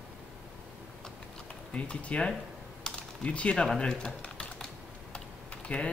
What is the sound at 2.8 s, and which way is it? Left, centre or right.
Typing, centre.